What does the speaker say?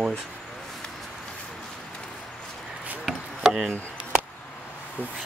Noise. And oops.